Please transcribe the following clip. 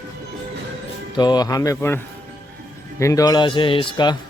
તો સામે પણ હિંડોળા છે, હિંચકા.